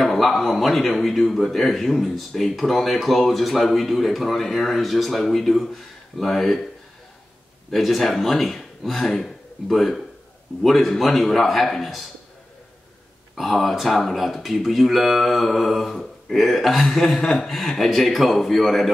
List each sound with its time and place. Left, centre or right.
0.0 s a man's voice: centre
7.7 s a man's voice: centre
13.4 s a man's voice: centre